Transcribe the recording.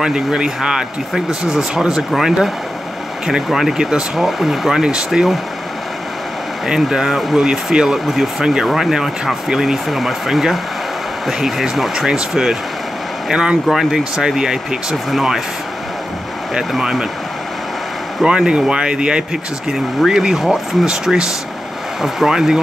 Grinding really hard. Do you think this is as hot as a grinder? Can a grinder get this hot when you're grinding steel? And will you feel it with your finger? Right now I can't feel anything on my finger. The heat has not transferred. And I'm grinding, say, the apex of the knife at the moment. Grinding away, the apex is getting really hot from the stress of grinding.